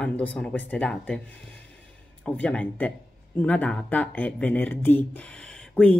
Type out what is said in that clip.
Quando sono queste date? Ovviamente una data è venerdì, quindi.